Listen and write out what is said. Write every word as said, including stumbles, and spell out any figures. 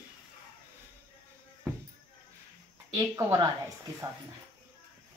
एक कवर आ रहा है इसके साथ में।